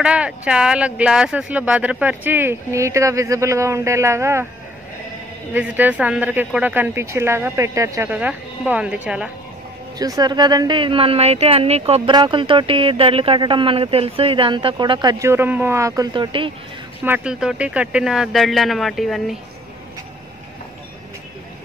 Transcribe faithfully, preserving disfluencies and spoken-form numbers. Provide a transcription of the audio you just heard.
కూడా చాలా గ్లాసెస్లో భద్రపరిచి నీట్గా విజిబుల్గా ఉండేలాగా విజిటర్స్ అందరికీ కూడా కనిపించేలాగా పెట్టారు. చక్కగా బాగుంది చాలా. చూసారు కదండి, మనమైతే అన్ని కొబ్బరాకులతోటి దళ్ళు కట్టడం మనకు తెలుసు. ఇదంతా కూడా ఖర్జూరం ఆకులతోటి మట్టలతోటి కట్టిన దళ్ళు అన్నమాట ఇవన్నీ.